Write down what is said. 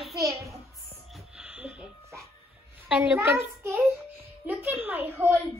Favorites. Look at that. And look at Still, look at my whole.